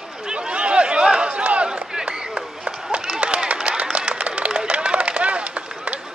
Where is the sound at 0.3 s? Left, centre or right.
Right.